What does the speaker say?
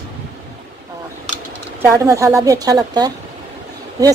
हाँ, चाट मसाला भी अच्छा लगता है। ये।